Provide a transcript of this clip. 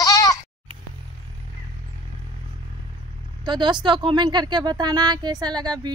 तो दोस्तों कमेंट करके बताना कैसा लगा।